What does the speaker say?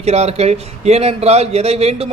வருகிறார்கள். ஏனென்றால் எதை வேண்டும்.